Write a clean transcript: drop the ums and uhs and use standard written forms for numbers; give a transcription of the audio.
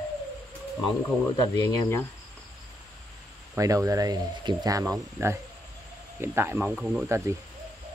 Móng không lỗi tật gì anh em nhé. Quay đầu ra đây kiểm tra móng. Đây. Hiện tại móng không lỗi tật gì.